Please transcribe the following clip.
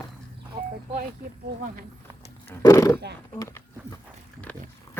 ออกไปปล่อยคลิปปูว่าหัน จ้ะ